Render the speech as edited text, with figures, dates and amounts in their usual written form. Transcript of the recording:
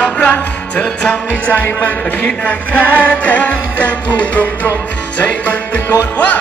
มรักเธอทำให้ใจมันคิดหนักแพ้เต็มเต็มพูดตรงๆใจมันตะโกนว่า